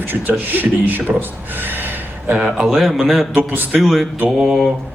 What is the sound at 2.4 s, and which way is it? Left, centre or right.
A man's voice, centre.